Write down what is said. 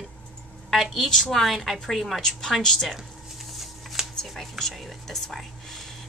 At each line, I pretty much punched it. Let's see if I can show you it this way.